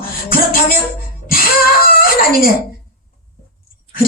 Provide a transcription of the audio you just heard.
그렇다면 다 하나님의.